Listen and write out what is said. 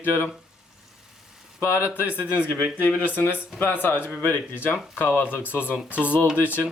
Ekliyorum. Baharatı istediğiniz gibi ekleyebilirsiniz. Ben sadece biber ekleyeceğim. Kahvaltılık sosum tuzlu olduğu için.